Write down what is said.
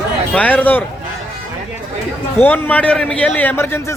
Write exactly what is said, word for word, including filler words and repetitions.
ಫೈರ್ದವ್ರು phone ಮಾಡಿದ್ರೆ ನಿಮಗೆ ಎಲ್ಲಿ ಎಮರ್ಜೆನ್ಸಿ.